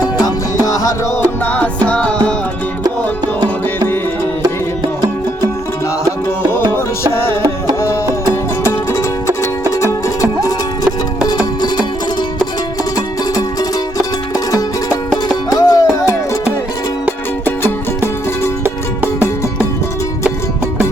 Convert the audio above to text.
আমি আরো না সারিব তোরে রে নাগর।